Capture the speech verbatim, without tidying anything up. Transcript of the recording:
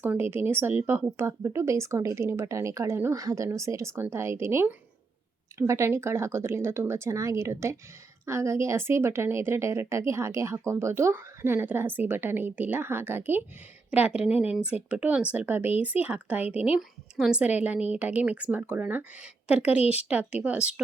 ಕೊಂಡಿದ್ದೀನಿ. ಸ್ವಲ್ಪ ಉಪ್ಪು ಹಾಕ್ಬಿಟ್ಟು ಬೇಯಿಸ್ಕೊಂಡಿದ್ದೀನಿ ಬಟಾಣಿ ಕಾಳನ್ನು, ಅದನ್ನು ಸೇರಿಸ್ಕೊತಾ ಇದ್ದೀನಿ. ಬಟಾಣಿ ಕಾಳು ಹಾಕೋದ್ರಿಂದ ತುಂಬ ಚೆನ್ನಾಗಿರುತ್ತೆ. ಹಾಗಾಗಿ ಹಸಿ ಬಟಾಣಿ ಇದ್ದರೆ ಡೈರೆಕ್ಟಾಗಿ ಹಾಗೆ ಹಾಕ್ಕೊಬೋದು. ನನ್ನ ಹತ್ರ ಹಸಿ ಬಟಾಣಿ ಇದ್ದಿಲ್ಲ, ಹಾಗಾಗಿ ರಾತ್ರಿಯೇ ನೆನೆಸಿಟ್ಬಿಟ್ಟು ಒಂದು ಸ್ವಲ್ಪ ಬೇಯಿಸಿ ಹಾಕ್ತಾಯಿದ್ದೀನಿ. ಒಂದು ಸರಿ ಎಲ್ಲ ನೀಟಾಗಿ ಮಿಕ್ಸ್ ಮಾಡ್ಕೊಳ್ಳೋಣ. ತರಕಾರಿ ಎಷ್ಟು ಹಾಕ್ತೀವೋ ಅಷ್ಟು.